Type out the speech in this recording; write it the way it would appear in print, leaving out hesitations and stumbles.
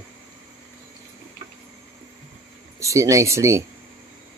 Sit nicely.